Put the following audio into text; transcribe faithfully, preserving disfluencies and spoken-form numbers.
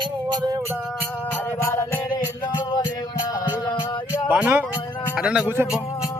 ఓ దేవుడా. బాను అటన్నా కూర్చోపో.